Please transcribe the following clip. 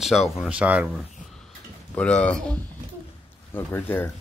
Itself on the side of her. But look right there.